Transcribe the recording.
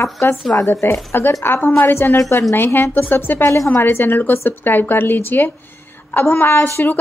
आपका स्वागत है। अगर आप हमारे चैनल पर नए हैं तो सबसे पहले हमारे चैनल को सब्सक्राइब कर लीजिए। अब हम आज शुरू।